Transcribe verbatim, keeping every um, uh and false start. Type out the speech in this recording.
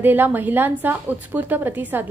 स्पर्धेला महिलांचा उत्स्फूर्त प्रतिसाद.